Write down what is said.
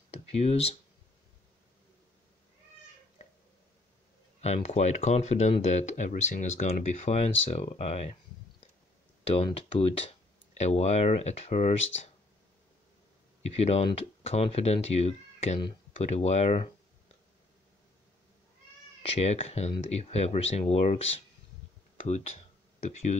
the fuse. I'm quite confident that everything is gonna be fine, so I don't put a wire at first. If you don't confident, you can put a wire, check, and if everything works, put the fuse.